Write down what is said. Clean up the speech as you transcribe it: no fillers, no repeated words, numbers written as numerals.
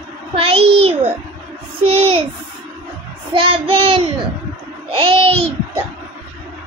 5, 6, 7, 8.